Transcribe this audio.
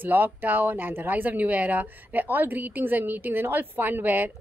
Lockdown and the rise of new era, where all greetings and meetings and all fun were.